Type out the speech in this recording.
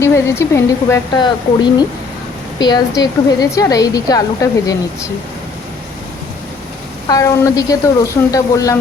ভেজেছি, ভেন্ডি খুব একটা করিনি, পেঁয়াজ দিয়ে একটু ভেজেছি, আর এইদিকে আলুটা ভেজে নিচ্ছি। আর অন্যদিকে তো রসুনটা বললাম।